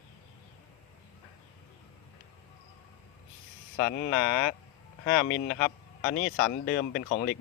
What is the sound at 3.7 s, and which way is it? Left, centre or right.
Speech, left.